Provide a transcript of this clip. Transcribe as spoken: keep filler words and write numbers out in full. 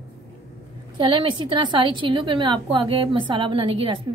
चले मैं इसी तरह सारी छील लूँ, फिर मैं आपको आगे मसाला बनाने की रेसिपी।